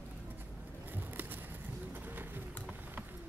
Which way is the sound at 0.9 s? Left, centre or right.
Right.